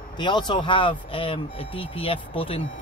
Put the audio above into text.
They also have a DPF button.